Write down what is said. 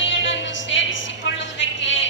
ಸೇರಿಸಿಕೊಳ್ಳುವುದಕ್ಕೆ.